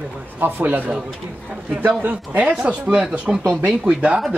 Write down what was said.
A folha dela. Então, essas plantas, como estão bem cuidadas,